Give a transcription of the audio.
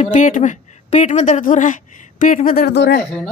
पेट में दर्द हो रहा है, पेट में दर्द हो रहा है।